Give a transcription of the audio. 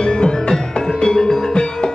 (no speech)